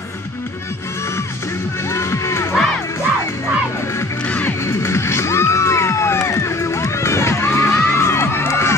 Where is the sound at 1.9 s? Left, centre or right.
Left.